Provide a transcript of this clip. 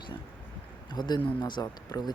Годину назад прилетів.